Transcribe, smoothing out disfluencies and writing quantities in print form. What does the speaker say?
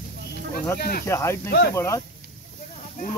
बढ़त नहीं है, हाइट नहीं है बढ़त।